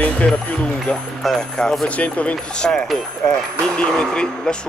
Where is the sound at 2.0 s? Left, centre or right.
Left.